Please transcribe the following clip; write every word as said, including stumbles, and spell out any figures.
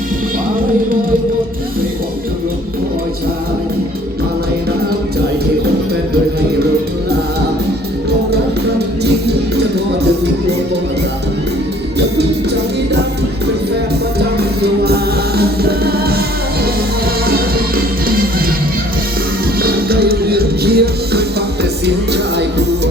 มาลัยลอยวนเคยหอมจนล้นคอยชายมาลัยน้ำใจของแฟนเคยให้ล้นลามก็รักกันจริงจะทอดจะทิ้งลงก็ตาม อย่าเพิ่งใจดำเป็นแฟนประจำสว่าง ใกล้เรือนเคียงเคยฟังแต่เสียงชายครัว